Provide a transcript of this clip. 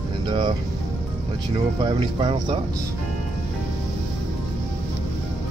And let you know if I have any final thoughts.